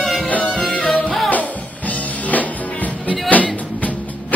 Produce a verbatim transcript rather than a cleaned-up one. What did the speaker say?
We doing it?